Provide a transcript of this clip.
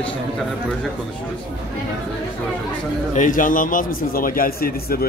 Şimdi bir tane proje konuşuruz. Bir proje olursa neden? Heyecanlanmaz mısınız ama gelseydi size böyle?